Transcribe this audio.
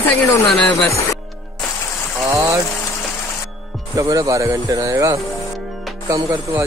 Second और नहाना है बस। 8 क्या बोला 12 घंटे नहाएगा। कम कर तू आज।